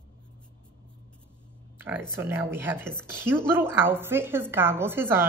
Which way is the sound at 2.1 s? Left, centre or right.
Centre.